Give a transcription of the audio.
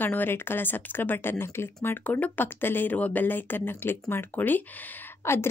ಕಾಣುವ red colour subscribe ಬಟನ್ನ click ಮಾಡಿಕೊಂಡು ಪಕ್ಕದಲ್ಲೇ ಇರುವ ಬೆಲ್ಲೈಕನ್ನ ಕ್ಲಿಕ್ ಮಾಡ್ಕೊಳ್ಳಿ.